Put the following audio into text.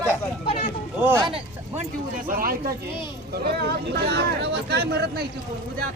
हो. काय मरत नाही ते कोण उद्या.